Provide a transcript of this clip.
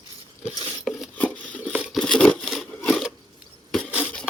(no speech)